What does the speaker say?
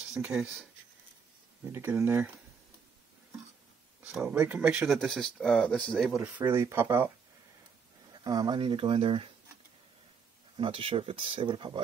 Just in case you need to get in there. So make sure that this is able to freely pop out. I need to go in there. I'm not too sure if it's able to pop out.